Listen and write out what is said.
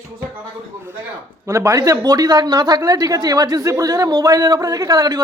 সোজা কাটাকুটি করবে, দেখে নাও। মানে বাড়িতে বটি না থাকলে ঠিক আছে, এমার্জেন্সি প্রয়োজনে মোবাইলের উপরে রেখে কাটাকাটি।